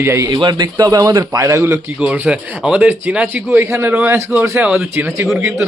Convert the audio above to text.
যাই, এবার দেখতে হবে আমাদের পায়রাগুলো কি করছে। আমাদের চিনাচিকু এখানে রোম্যান্স করছে। আমাদের চিনাচিকুর কিন্তু